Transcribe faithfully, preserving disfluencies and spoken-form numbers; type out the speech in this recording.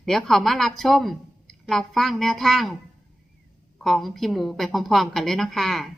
เดี๋ยวเขามารับชม รับฟังแนวทาง ของพี่หมูไปพร้อมๆกันเลยเนาะค่ะ